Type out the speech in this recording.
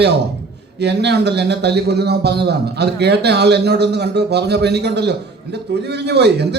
എന്നെ ഉണ്ടല്ലോ, എന്നെ തല്ലിക്കൊല്ലുന്നവൻ പറഞ്ഞതാണ്. അത് കേട്ട ആൾ എന്നോടൊന്ന് കണ്ടു പറഞ്ഞപ്പോൾ എനിക്കുണ്ടല്ലോ എന്റെ തൊലി വിരിഞ്ഞു പോയി. എന്ത്.